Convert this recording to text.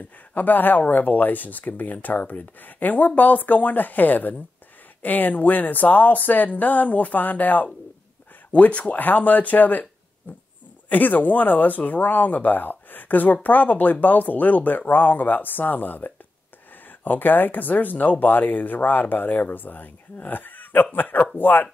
About how Revelations can be interpreted. And we're both going to heaven. And when it's all said and done, we'll find out how much of it either one of us was wrong about. Because we're probably both a little bit wrong about some of it. Okay? Because there's nobody who's right about everything. No matter what.